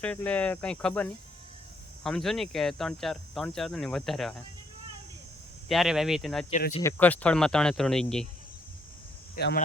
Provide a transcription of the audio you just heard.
એટલે કંઈ ખબર નહીં, સમજો નહીં કે ત્રણ ચાર, ત્રણ ચાર તો નહીં, વધારે હોય ત્યારે વાવી હતી ને અત્યારે જે એક જ સ્થળમાં ત્રણે ત્રણ ઉગી ગઈ. હમણાં.